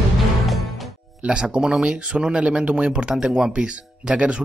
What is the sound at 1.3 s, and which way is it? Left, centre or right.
Speech, centre.